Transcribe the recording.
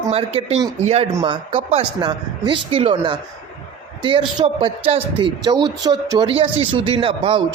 Marketing યાર્ડમાં કપાસના 20 કિલોના 1350થી 1484 સુધીના ભાવ.